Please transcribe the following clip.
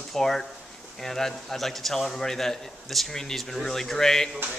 Support, and I'd like to tell everybody that this community's been really great.